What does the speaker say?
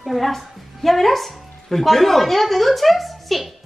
Ya verás, ya verás. ¿El pelo? Cuando mañana te duches, sí.